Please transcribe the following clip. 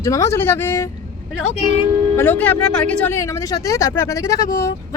মামাও চলে যাবে। বলে ওকে। বলে ওকে, আপনারা পার্কে চলেন আমাদের সাথে, তারপর আপনাদেরকে দেখাবো।